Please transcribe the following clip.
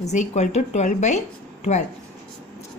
Is equal to 12 by 12.